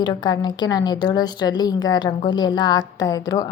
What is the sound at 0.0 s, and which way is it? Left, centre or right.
A woman's voice, centre.